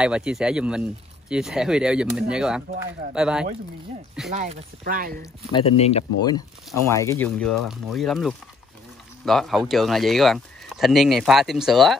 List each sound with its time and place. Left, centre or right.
0.0 s speech: centre
4.3 s speech: right
5.2 s speech: centre